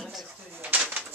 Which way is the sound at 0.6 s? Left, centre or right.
Right.